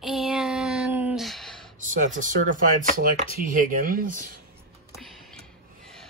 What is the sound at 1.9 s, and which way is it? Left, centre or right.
Speech, right.